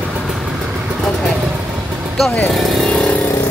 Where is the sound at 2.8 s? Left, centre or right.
Centre.